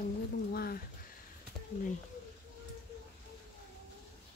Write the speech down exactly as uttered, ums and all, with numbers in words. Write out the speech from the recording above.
Cái bông hoa này.